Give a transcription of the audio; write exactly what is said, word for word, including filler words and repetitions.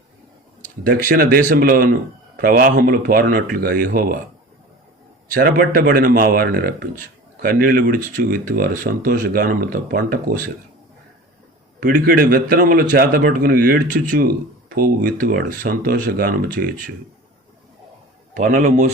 దక్షిణ దేశంలోను ప్రవాహములు పారునట్లుగా యెహోవా, చెరపట్టబడిన మా వారిని రప్పించు. కన్నీళ్లు విడుచుచు విత్తువారు సంతోషగానములతో పంట కోసెదరు. పిడికెడు విత్తనములు చేతపట్టుకుని ఏడ్చుచు పోవు విత్తువాడు సంతోషగానము చేయుచు పనలు మోసు.